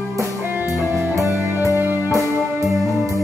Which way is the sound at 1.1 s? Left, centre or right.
Right.